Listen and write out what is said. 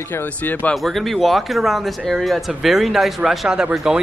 You can't really see it, but we're going to be walking around this area. It's a very nice restaurant that we're going